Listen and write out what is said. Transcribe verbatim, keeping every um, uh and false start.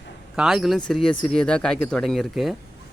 காய்களும் சிறிய சிறியதாக காய்க்க தொடங்கியிருக்கு.